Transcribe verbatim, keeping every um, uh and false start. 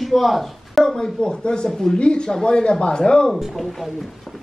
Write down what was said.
Religiosos. É uma importância política, agora ele é barão.